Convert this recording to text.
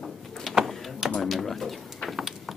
Majd meglátjuk.